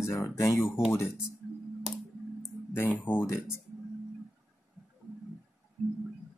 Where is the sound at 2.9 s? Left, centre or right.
Left.